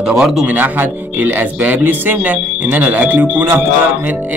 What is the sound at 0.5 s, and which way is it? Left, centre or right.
A man's voice, right.